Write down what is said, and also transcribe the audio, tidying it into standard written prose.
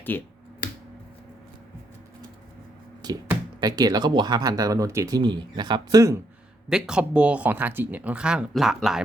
เกรด โอเคแปะเกรดแล้วก็บวก5,000ตามจำนวนเกรดที่มีนะครับ ซึ่ง deck combo ของทาจิเนี่ยค่อนข้างหลากหลาย